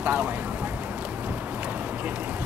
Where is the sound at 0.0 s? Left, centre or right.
Right.